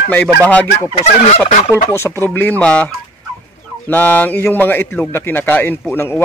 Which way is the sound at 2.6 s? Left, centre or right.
Centre.